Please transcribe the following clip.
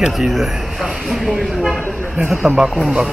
क्या चीज़ है? मैं तंबाकू।